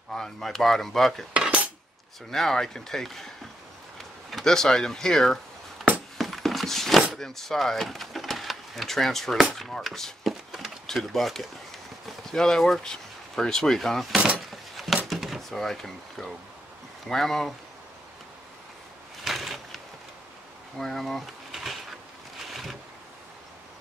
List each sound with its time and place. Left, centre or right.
0.1 s speech: centre
1.3 s cutlery: centre
2.3 s speech: centre
6.1 s a sound: centre
7.2 s speech: centre
10.2 s a sound: centre
12.1 s speech: centre
14.1 s a sound: centre
15.0 s door: centre
17.1 s speech: centre
19.2 s a sound: centre
20.8 s speech: centre
22.5 s boat: centre